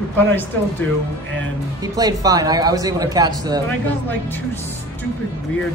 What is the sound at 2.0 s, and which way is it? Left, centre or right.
Speech, centre.